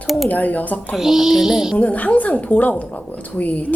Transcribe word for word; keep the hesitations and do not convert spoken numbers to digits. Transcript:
총 열여섯 컬러가 되는, 저는 항상 돌아오더라고요. 저희.